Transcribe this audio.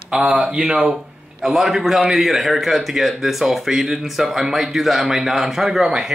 You know, a lot of people are telling me to get a haircut to get this all faded and stuff. I might do that, I might not. I'm trying to grow out my hair.